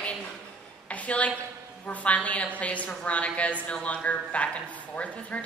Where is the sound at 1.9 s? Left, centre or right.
Centre.